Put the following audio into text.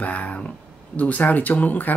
Và dù sao thì trông nó cũng khá.